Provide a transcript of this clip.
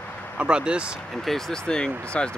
I brought this in case this thing decides to